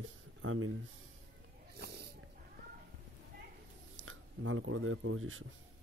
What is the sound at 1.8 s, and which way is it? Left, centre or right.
Snort, right.